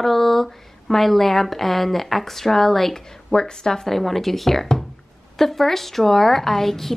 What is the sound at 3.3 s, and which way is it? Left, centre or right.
A woman's voice, centre.